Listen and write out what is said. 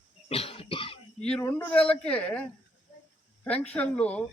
ఈ 2 నెలలకే పెన్షన్లు.